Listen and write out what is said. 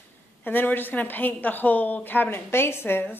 And then we're just going to paint the whole cabinet bases.